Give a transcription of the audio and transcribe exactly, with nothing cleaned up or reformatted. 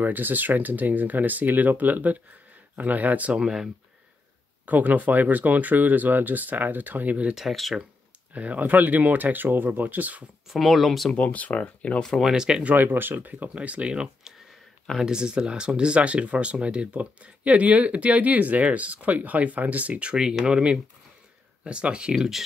Just to strengthen things and kind of seal it up a little bit. And I had some um, coconut fibers going through it as well, just to add a tiny bit of texture. Uh, I'll probably do more texture over, but just for, for more lumps and bumps for, you know, for when it's getting dry brush, it'll pick up nicely, you know. And this is the last one. This is actually the first one I did, but yeah, the, the idea is there. It's quite high fantasy tree, you know what I mean? It's not huge.